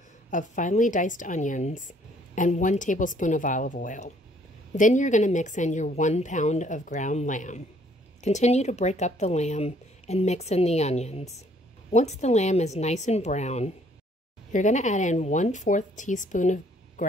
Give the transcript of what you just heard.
of finely diced onions and 1 tablespoon of olive oil. Then you're going to mix in your 1 pound of ground lamb. Continue to break up the lamb and mix in the onions. Once the lamb is nice and brown, you're going to add in 1/4 teaspoon of ground